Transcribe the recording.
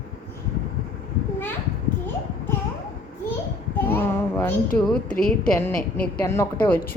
1 2 3 10. నీకు 10 ఒకటే వచ్చు.